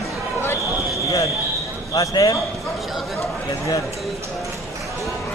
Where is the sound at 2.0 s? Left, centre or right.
Left.